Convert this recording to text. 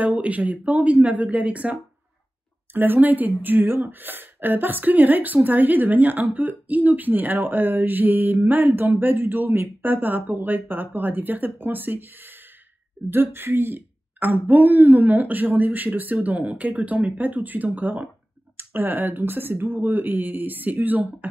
Et j'avais pas envie de m'aveugler avec ça. La journée a été dure parce que mes règles sont arrivées de manière un peu inopinée. Alors j'ai mal dans le bas du dos, mais pas par rapport aux règles, par rapport à des vertèbres coincées depuis un bon moment. J'ai rendez-vous chez l'ostéo dans quelques temps, mais pas tout de suite encore. Donc ça c'est douloureux et c'est usant à